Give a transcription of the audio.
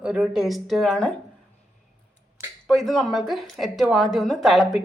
ഒരു ടേസ്റ്റ് ആണ്. അപ്പോൾ ഇത് നമ്മൾക്ക് ഏറ്റവും ആദ്യം ഒന്ന് തിളപ്പിക്കാം.